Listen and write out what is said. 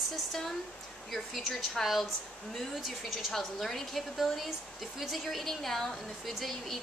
System, your future child's moods, your future child's learning capabilities, the foods that you're eating now and the foods that you eat.